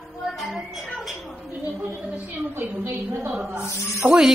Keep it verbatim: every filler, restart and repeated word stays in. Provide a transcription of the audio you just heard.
ꯑꯩꯈꯣꯏꯗꯤ।